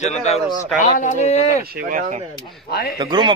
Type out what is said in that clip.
جنه دا ورو سکاره ته دغه شی واخله. د ګرومه.